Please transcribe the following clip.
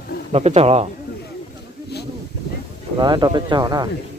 Nó cái chảo rồi. Đấy, nó cái chảo nè.